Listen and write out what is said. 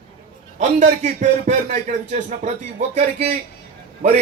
అందరికీ పేరు పేరున ఇక్కడ విచ్చేసిన ప్రతి ఒక్కరికి మరి.